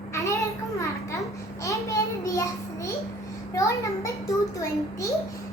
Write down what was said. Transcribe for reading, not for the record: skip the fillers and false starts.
அனைவருக்கும் வணக்கம். என் பேர் தியாஸ்ரீ, ரோல் நம்பர் 220.